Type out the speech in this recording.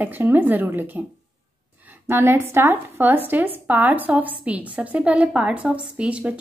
Section में ज़रूर लिखें। Now let's start. First is parts of speech. सबसे पहले parts of speech.